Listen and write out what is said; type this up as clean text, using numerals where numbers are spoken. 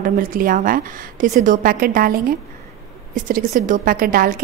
Milk लिया हुआ है, तो इसे 2 पैकेट डालेंगे। इस तरीके से 2 पैकेट डाल के।